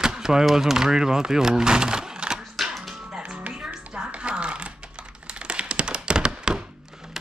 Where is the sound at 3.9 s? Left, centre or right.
Right.